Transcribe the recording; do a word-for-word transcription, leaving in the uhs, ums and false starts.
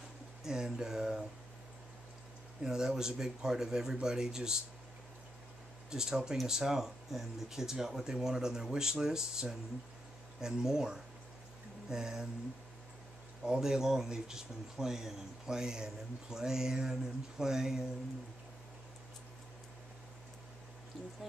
And, uh, you know, that was a big part of everybody just, just helping us out. And the kids got what they wanted on their wish lists and, and more. Mm-hmm. And all day long they've just been playing and playing and playing and playing. And playing.